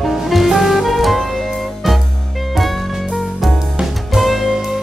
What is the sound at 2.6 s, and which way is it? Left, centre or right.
Music, centre.